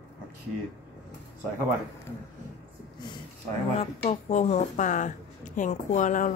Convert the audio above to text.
ผักชี ใส่เข้าไป ใส่เข้าไป ครับพ่อครัวหัวป่าแห่งครัวเรา